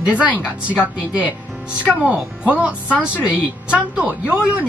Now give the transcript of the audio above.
デザインが違っていて、しかもこの3種類ちゃんとヨーヨーに